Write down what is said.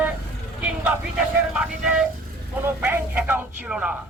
কিংবা বিদেশের মাটিতে কোনো ব্যাংক অ্যাকাউন্ট ছিল না।